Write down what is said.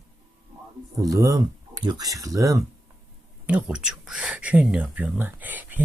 Oğlum, yakışıklım. Ne koçum? Sen ne yapıyorsun lan?